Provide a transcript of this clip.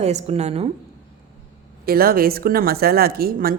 వేసుకున్నాను. ఇలా వేసుకున్న మసాలాకి మంచి.